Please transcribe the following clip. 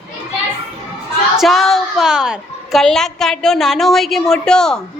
6 ઉપર. કલાક કાંટો નાનો હોય કે મોટો?